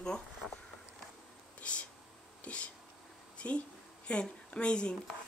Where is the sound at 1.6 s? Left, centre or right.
Left.